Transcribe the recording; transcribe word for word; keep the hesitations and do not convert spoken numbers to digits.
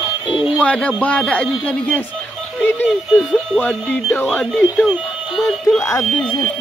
Uh, ada badak juga nih guys. Ini wadidaw, wadidaw, mantul abis guys.